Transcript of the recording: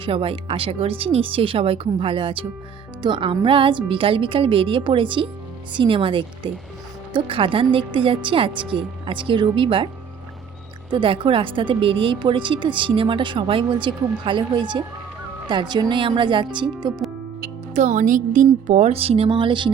সবাই? আশা করছি নিশ্চয়ই সবাই খুব ভালো আছো। তো আমরা আজ বিকাল বিকাল বেরিয়ে পড়েছি সিনেমা দেখতে। তো খাদান দেখতে যাচ্ছি আজকে। আজকে রবিবার। তো দেখো রাস্তাতে বেরিয়েই পড়েছি। তো সিনেমাটা সবাই বলছে খুব ভালো হয়েছে, তার জন্যই আমরা যাচ্ছি। তো অনেক দিন পর সিনেমা হলে।